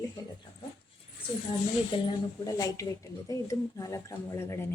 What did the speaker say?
ಹೇಳಿದ್ರು ಅವರು. ಸೊ ಇದಾದಮೇಲೆ ಇದೆಲ್ಲನೂ ಕೂಡ ಲೈಟ್ ವೆಯ್ಟಲ್ಲಿದೆ. ಇದು 4 ಗ್ರಾಮ್ ಒಳಗಡೆನೇ.